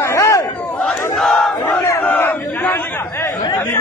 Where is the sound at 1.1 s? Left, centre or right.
Centre.